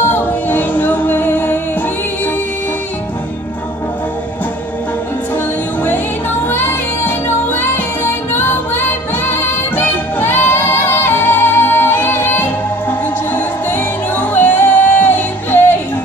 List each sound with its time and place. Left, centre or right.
0.0 s music: left
6.5 s music: left